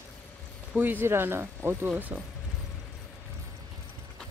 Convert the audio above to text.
보이질 않아. 어두워서.